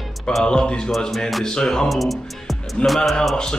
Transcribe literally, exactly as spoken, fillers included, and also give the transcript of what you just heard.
Bro, I love these guys, man. They're so humble. No matter how much.